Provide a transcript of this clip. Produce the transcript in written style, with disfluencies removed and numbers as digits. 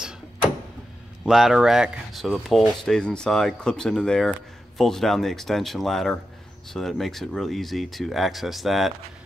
Ladder rack, so the pole stays inside, clips into there, folds down the extension ladder so that it makes it real easy to access that.